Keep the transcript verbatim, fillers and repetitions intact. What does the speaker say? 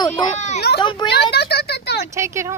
Don't, don't break. No, don't, don't, don't, don't. Take it home.